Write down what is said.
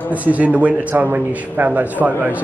This is in the winter time when you found those photos.